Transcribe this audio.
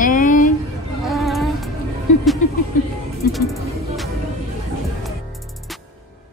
ね。